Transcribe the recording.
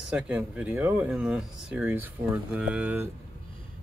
Second video in the series for the